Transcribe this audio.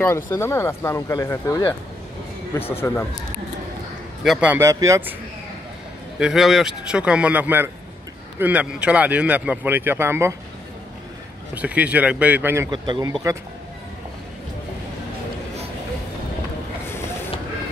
Sajnos szerintem nem lesz nálunk elérhető, ugye? Biztos, hogy nem. Japán belpiac. És olyan sokan vannak, mert családi ünnepnap van itt Japánban. Most a kisgyerek bejött, megnyomkodta a gombokat.